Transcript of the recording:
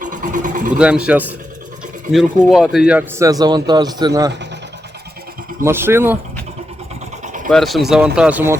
Будемо зараз міркувати, як все завантажити на машину. Першим завантажимо.